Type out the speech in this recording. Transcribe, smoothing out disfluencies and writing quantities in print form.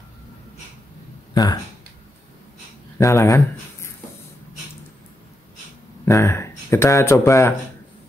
Nah, nyala kan? Nah, kita coba.